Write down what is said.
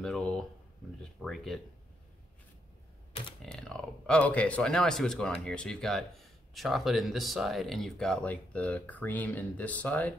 Middle, I'm going to just break it. And oh, okay, so now I see what's going on here. So you've got chocolate in this side and you've got like the cream in this side.